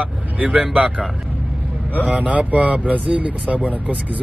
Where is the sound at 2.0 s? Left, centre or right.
Right.